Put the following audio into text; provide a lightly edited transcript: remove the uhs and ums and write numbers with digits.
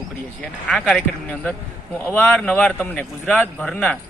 કરીએ છીએ. અને આ કાર્યક્રમની અંદર હું અવારનવાર તમને ગુજરાતભરના